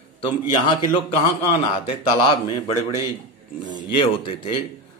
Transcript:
तो यहाँ के लोग कहाँ कहाँ नहाते? तालाब में बड़े बड़े ये होते थे।